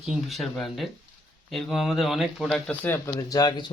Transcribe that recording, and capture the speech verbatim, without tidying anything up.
Kingfisher ব্র্যান্ডের। এরকম আমাদের অনেক প্রোডাক্ট আছে, আপনাদের যা কিছু।